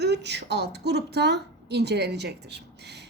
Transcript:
3 alt grupta incelenecektir.